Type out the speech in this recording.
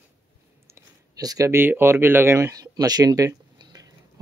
इसका भी और भी लगे हुए मशीन पे।